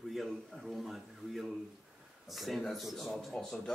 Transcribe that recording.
Real aroma, the real sense. That's what salt also does.